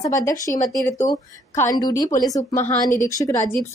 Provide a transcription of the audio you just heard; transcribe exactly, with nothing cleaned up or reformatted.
अध्यक्ष श्रीमती ऋतु खांडूडी, पुलिस उप महानिरीक्षक राजीव।